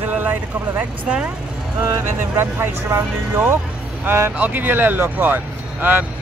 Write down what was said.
Laid a couple of eggs there, and then rampaged around New York. I'll give you a little look, right.